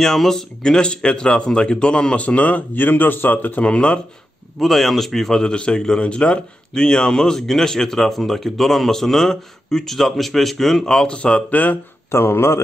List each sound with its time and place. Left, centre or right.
0.0 s a man's voice: centre; by 2.6 s left
2.7 s a man's voice: left
3.6 s speech: left
4.6 s a man's voice: centre
11.1 s speech: left
11.5 s a man's voice: left
12.1 s speech: left